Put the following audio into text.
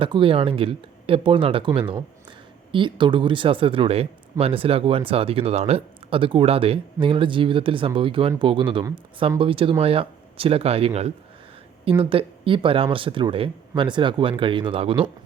നടക്കുകയാണെങ്കിൽ എപ്പോൾ നടക്കുമെന്നോ ഈ തൊടുകുറി ശാസ്ത്രത്തിലൂടെ മനസ്സിലാക്കുവാൻ സാധിക്കുന്നതാണ്. അതുകൂടാതെ നിങ്ങളുടെ ജീവിതത്തിൽ സംഭവിക്കുവാൻ പോകുന്നതും സംഭവിച്ചതുമായ ചില കാര്യങ്ങൾ ഇന്നത്തെ ഈ പരാമർശത്തിലൂടെ മനസ്സിലാക്കുവാൻ കഴിയുന്നതാകുന്നു.